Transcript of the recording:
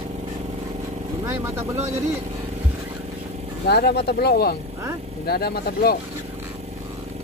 Naik mata belok jadi. Nggak ada mata blok, Bang. Hah? Nggak ada mata blok.